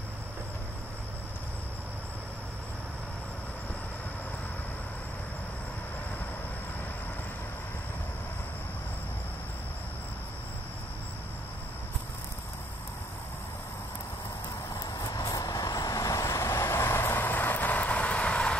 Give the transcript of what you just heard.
(no speech)